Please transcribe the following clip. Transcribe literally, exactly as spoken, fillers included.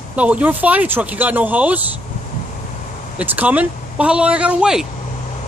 No, you're a fire truck. You got no hose? It's coming? Well, how long I gotta wait?